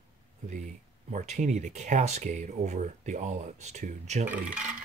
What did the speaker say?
The martini to cascade over the olives, to gently